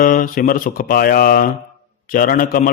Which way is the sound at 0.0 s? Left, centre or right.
Left.